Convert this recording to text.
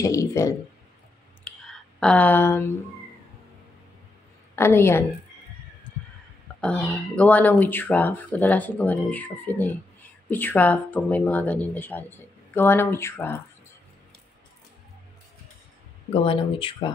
Siya evil. Ano yan? Gawa ng witchcraft. Kadalasan gawa ng witchcraft yun eh. Witchcraft, pag may mga ganyan na siya. Gawa ng witchcraft. Gawa ng witchcraft.